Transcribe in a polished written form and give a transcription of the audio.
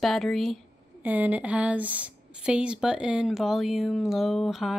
Battery, and it has phase button, volume, low, high.